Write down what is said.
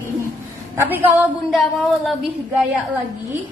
Tapi kalau Bunda mau lebih gaya lagi,